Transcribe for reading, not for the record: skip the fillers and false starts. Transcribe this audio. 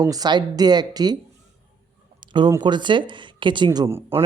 এবং সাইড দিয়ে একটি রুম করেছে, কেচিং রুম।